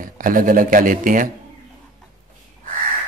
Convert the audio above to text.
अलग अलग क्या लेते हैं?